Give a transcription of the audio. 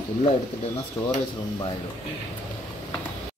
ஃபுல்லாக எடுத்துட்டேன்னா ஸ்டோரேஜ் ரொம்ப ஆகிடும்.